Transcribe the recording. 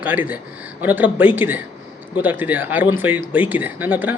ಕಾರಿದೆ, ಅವನ ಹತ್ರ ಬೈಕಿದೆ, ಗೊತ್ತಾಗ್ತಿದೆಯಾ? R15 ಬೈಕಿದೆ. ನನ್ನ ಹತ್ರ.